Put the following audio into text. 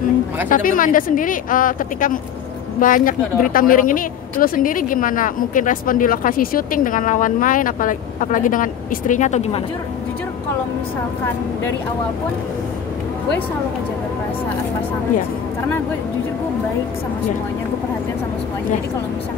Tapi Manda sendiri ketika banyak berita miring ini, lu sendiri gimana mungkin respon di lokasi syuting dengan lawan main, apalagi dengan istrinya atau gimana? Jujur kalau misalkan dari awal pun gue selalu ngejaga perasaan pasangan sih. Karena gue jujur gue baik sama semuanya, gue perhatian sama semuanya. Jadi kalau misalkan